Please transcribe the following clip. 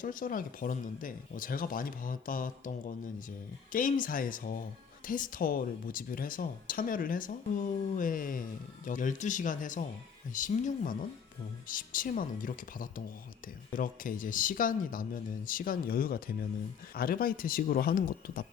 쏠쏠하게 벌었는데 제가 많이 받았던 거는 이제 게임사에서 테스터를 모집을 해서 참여를 해서 하루에 12시간 해서 한 16만 원? 뭐 17만 원 이렇게 받았던 것 같아요. 이렇게 이제 시간이 나면은 시간 여유가 되면은 아르바이트식으로 하는 것도.